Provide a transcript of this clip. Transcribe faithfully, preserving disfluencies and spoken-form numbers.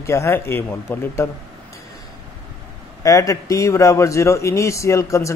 क्या है? A mole per litre. At t बराबर zero initial.